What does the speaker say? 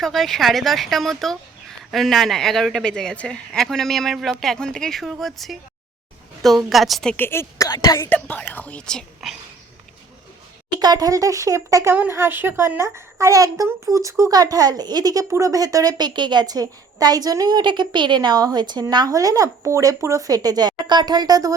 সকাল 10:30 মতো, না না 11টা বেজে গেছে। এখন আমি আমার ব্লগটা এখন থেকেই শুরু করছি। তো গাছ থেকে এই কাঁঠালটা পাড়া হয়েছে। এই কাঁঠালটার শেপটা কেমন হাস্যকর না? আর একদম পুচকু কাঁঠাল, এদিকে পুরো ভেতরে পেকে গেছে, তাই জন্যই ওটাকে পেরে নেওয়া হয়েছে, না হলে না পড়ে পুরো ফেটে যায়। আর কাঁঠালটা।